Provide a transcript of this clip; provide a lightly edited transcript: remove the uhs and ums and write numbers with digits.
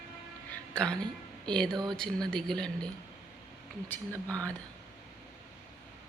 కానీ ఏదో చిన్న దిగులండి, చిన్న బాధ.